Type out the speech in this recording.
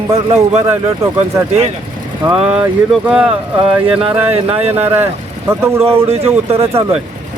नंबरला उभा राहिलो टोकनसाठी. हे लोक येणार आहे ना येणार आहे, फक्त उडवा उडवीचे उत्तरं चालू आहे.